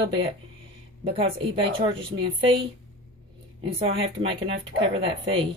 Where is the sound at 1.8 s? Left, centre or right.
Right.